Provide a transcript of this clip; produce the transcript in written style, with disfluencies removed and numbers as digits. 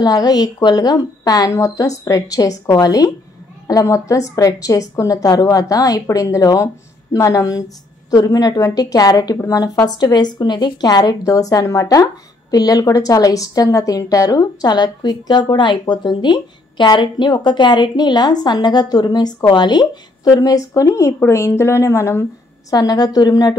లాగా ఈక్వల్గా ప్యాన్ మొత్తం స్ప్రెడ్ చేసుకోవాలి. అలా మొత్తం స్ప్రెడ్ చేసుకున్న తరువాత ఇప్పుడు ఇందులో మనం తురిమినటువంటి క్యారెట్, ఇప్పుడు మనం ఫస్ట్ వేసుకునేది క్యారెట్ దోశ అనమాట. పిల్లలు కూడా చాలా ఇష్టంగా తింటారు, చాలా క్విక్గా కూడా అయిపోతుంది. ఒక క్యారెట్ని ఇలా సన్నగా తురిమేసుకోవాలి. తురిమేసుకొని ఇప్పుడు ఇందులోనే మనం సన్నగా తురిమినటువంటి